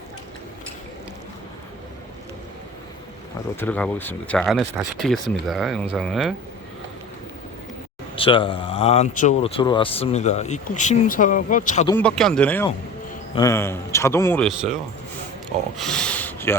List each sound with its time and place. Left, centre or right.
3.6 s speech: centre
8.1 s speech: centre
11.9 s a man's voice: centre
15.8 s rub: centre